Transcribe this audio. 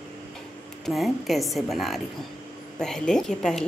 मैं कैसे बना रही हूँ। पहले।